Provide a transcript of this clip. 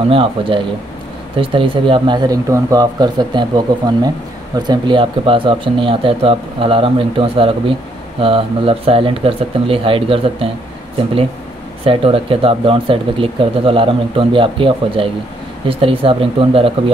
में ऑफ हो जाएगी। तो इस तरीके से भी आप मैसेज रिंगटोन को ऑफ़ कर सकते हैं पोको फ़ोन में। और सिंपली आपके पास ऑप्शन नहीं आता है तो आप अलार्म रिंगटोन्स वगैरह को भी मतलब साइलेंट कर सकते हैं, मतलब हाइड कर सकते हैं। सिंपली सेट हो रखे तो आप don't set पे क्लिक करते हैं तो अलार्म रिंगटोन भी आपकी ऑफ हो जाएगी। इस तरीके से आप रिंगटोन वगैरह को भी।